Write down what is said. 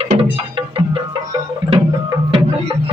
(no speech)